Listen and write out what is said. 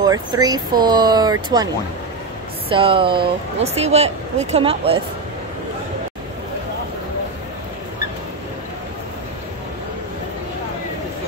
Or 3 for 20. So we'll see what we come up with.